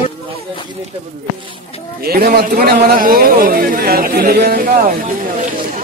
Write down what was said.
ఇడే మత్తుకునే మనకు కిందికి పోయినాక.